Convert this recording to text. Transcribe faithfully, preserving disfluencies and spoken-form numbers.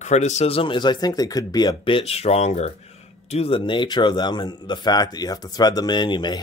Criticism is I think they could be a bit stronger. Due to the nature of them and the fact that you have to thread them in, you may